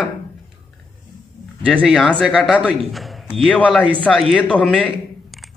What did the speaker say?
जैसे यहां से काटा तो ये वाला हिस्सा, ये तो हमें।